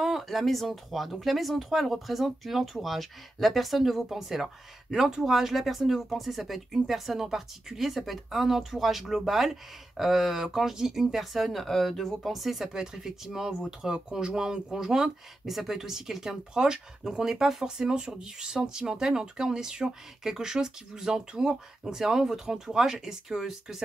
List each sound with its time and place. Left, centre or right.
0.2 s speech: centre